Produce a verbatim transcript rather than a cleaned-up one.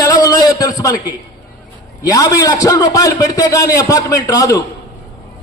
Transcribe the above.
ఎలా ఉన్నాయో తెలుసు మనకి. యాభై లక్షల రూపాయలు పెడితే గానీ అపార్ట్మెంట్ రాదు.